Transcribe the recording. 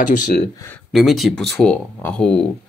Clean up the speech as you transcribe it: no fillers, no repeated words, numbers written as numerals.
就是流媒体不错，然后。